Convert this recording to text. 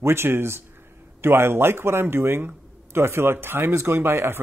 which is, do I like what I'm doing? Do I feel like time is going by effortlessly?